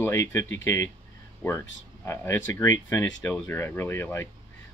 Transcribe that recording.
850K works. It's a great finish dozer. I really like.